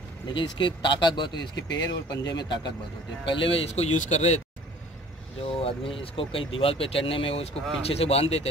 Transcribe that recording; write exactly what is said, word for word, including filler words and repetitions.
लेकिन इसकी ताकत बहुत होती है, इसके पैर और पंजे में ताकत बहुत होती है। पहले में इसको यूज़ कर रहे थे जो आदमी इसको कहीं दीवार पे चढ़ने में वो इसको पीछे से बांध देते।